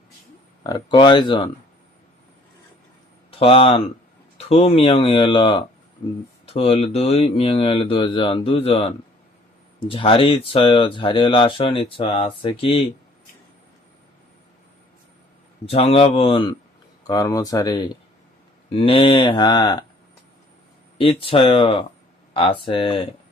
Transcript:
আর কয়জন? থোয়ান থু মিয়ং হলো, থু হলো দুই, মিয়ং হলো দুজন, দুজন। ঝাড়ি ছয়, ঝাড়ি হলো আসন, ইচ্ছা আছে কি? ঝঙ্গাবন কর্মচারী। নে হ্যাঁ, ইচ্ছয় আছে।